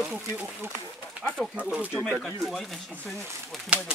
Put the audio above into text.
Hata ukichomeka tu haina shida.